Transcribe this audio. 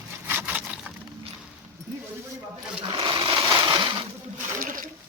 इतनी बड़ी बड़ी बातें करता है।